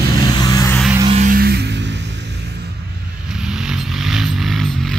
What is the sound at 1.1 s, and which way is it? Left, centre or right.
Music, right.